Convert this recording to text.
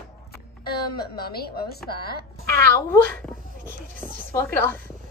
Mommy, what was that? Ow! Okay, just walk it off.